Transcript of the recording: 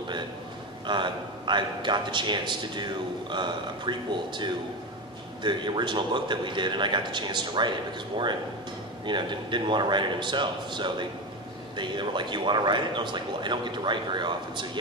Bit. I got the chance to do a prequel to the original book that we did, and I got the chance to write it because Warren, you know, didn't want to write it himself. So they were like, "You want to write it?" And I was like, "Well, I don't get to write very often, so.